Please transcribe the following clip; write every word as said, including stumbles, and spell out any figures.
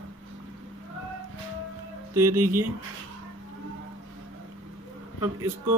तो ये देखिए, अब इसको।